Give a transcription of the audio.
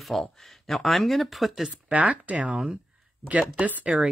Now I'm going to put this back down, get this area.